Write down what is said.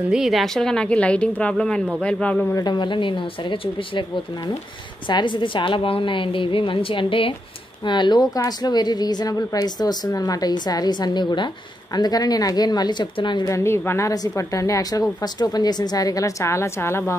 ఇది యాక్చువల్గా నాకు lighting problem and mobile problem ఉండటం వల్ల నేను సరిగా చూపించలేకపోతున్నాను. శారీస్ అయితే చాలా బాగున్నాయండి. ఇవి మంచి అంటే లో కాస్ట్లో వెరీ రీజనబుల్ ప్రైస్తో వస్తుందన్నమాట ఈ శారీస్ అన్నీ కూడా. అందుకని నేను అగైన్ మళ్ళీ చెప్తున్నాను చూడండి, బనారసి పట్టు అండి. యాక్చువల్గా ఫస్ట్ ఓపెన్ చేసిన శారీ కలర్ చాలా చాలా బాగుంది.